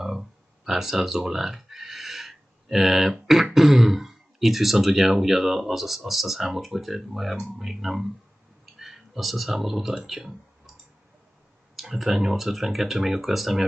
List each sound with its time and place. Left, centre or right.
0.7 s speech: centre
11.7 s speech: centre